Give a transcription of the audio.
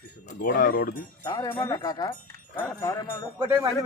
గోడ రోడ్డుది. సార్ ఏమన్నా కాకా, సార్ ఏమన్నా? ఒక్కటే.